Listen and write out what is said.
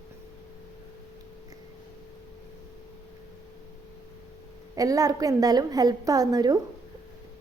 എല്ലാവർക്കും എന്തായാലും ഹെൽപ്പാകുന്നൊരു.